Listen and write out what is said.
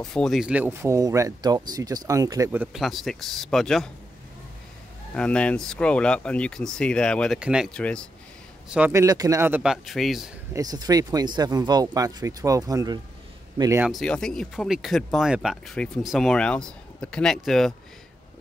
For these little four red dots, you just unclip with a plastic spudger and then scroll up and you can see there where the connector is. So I've been looking at other batteries. It's a 3.7 volt battery, 1200 milliamps. I think you probably could buy a battery from somewhere else. The connector